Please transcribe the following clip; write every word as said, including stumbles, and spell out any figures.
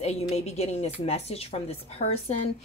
And you may be getting this message from this person.